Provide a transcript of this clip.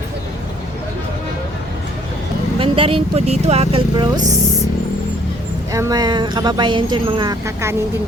Banda rin po dito, Akal Bros. Mga kababayan dyan, mga kakanin din.